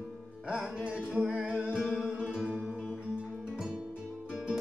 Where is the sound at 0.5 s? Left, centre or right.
Centre.